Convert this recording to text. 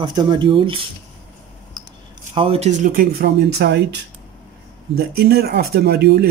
Of the modules, how it is looking from inside. The inner of the module.